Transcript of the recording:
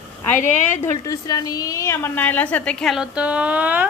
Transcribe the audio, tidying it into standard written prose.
আরে ধলটুস রানী, আমার নাইলার সাথে খেলো তো।